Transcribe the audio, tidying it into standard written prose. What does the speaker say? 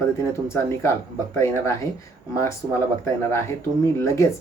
पद्धतीने तुमचा निकाल बघता येणार आहे, मार्क्स तुम्हाला बघता येणार आहे. तुम्ही लगेच.